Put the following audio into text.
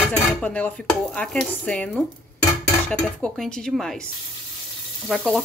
A minha panela ficou aquecendo. Acho que até ficou quente demais. Vai colocar.